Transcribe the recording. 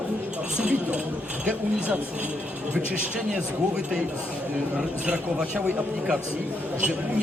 Subito, deunizacja, wyczyszczenie z głowy tej zrakowaciałej aplikacji, że Unia